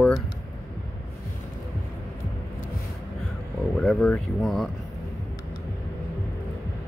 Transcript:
Or whatever you want.